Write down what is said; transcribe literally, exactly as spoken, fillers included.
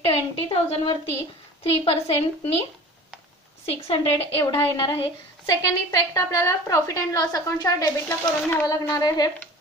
Twenty थाउजंडवरती three पर्सेंटनी six hundred एवढा येणार आहे. सेकंड इफेक्ट आपल्याला profit and loss अकाउंटच्या डेबिटला करून घ्यावा लागणार आहे.